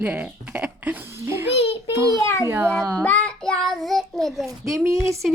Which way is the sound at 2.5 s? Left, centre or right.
Right.